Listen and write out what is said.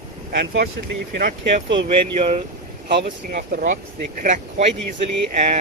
Unfortunately, if you're not careful when you're harvesting off the rocks, they crack quite easily.